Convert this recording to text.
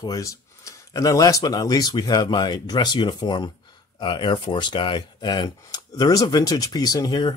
Toys. And then last but not least, we have my dress uniform Air Force guy. And there is a vintage piece in here.